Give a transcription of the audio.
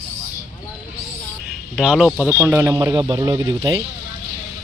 డ్రాలో 11వ నెంబర్గా బరిలోకి దిగుతాయి.